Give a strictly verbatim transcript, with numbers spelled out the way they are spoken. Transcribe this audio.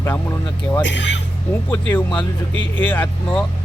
બ્રાહ્મણોને કહેવાથી હું પોતે એવું માનું છું કે એ આત્મા.